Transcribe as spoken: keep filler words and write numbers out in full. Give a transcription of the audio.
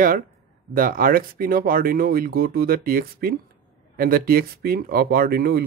Here the R X pin of Arduino will go to the T X pin and the T X pin of Arduino will